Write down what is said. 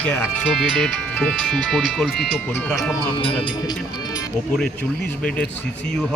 100 বেডের খুব সুপরিকল্পিত পরিকাঠামো আপনারা দেখেছেন। ওপরে 40 বেডের সিসিইউ।